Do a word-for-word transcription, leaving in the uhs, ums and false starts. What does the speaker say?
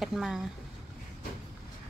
กันมา